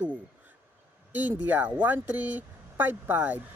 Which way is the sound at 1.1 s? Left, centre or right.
Right.